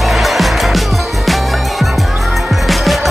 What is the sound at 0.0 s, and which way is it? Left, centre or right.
Music, centre.